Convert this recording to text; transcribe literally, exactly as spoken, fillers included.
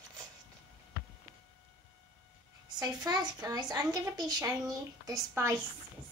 So first guys, I'm going to be showing you the spices.